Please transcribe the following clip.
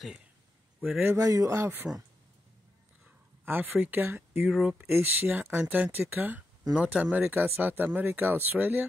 Wherever you are from, Africa, Europe, Asia, Antarctica, North America, South America, Australia.